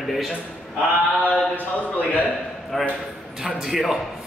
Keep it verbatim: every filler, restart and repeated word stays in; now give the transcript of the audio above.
Recommendation? Uh, Nutella's really good. All right, done deal.